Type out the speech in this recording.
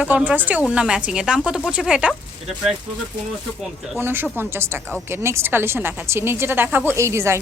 কন্ট্রাস্টে ওড়না ম্যাচিং এ। দাম কত পড়ছে ভাই এটা? এটা প্রাইস পড়বে 1550। 1550 টাকা। ওকে, নেক্সট কালেকশন দেখাচ্ছি। নেক্সট যেটা দেখাবো এই ডিজাইন।